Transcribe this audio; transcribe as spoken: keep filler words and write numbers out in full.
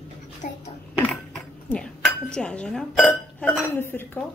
حطيته. يلا حطيه على جنب. هلا بنفركه.